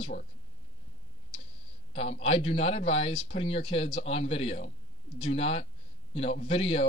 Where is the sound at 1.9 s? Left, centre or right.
Left.